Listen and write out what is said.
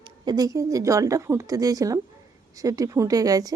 এদিকে যে জলটা ফুটতে দিয়েছিলাম সেটি ফুটে গেছে।